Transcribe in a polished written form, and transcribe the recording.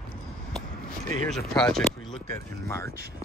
Okay, here's a project we looked at in March.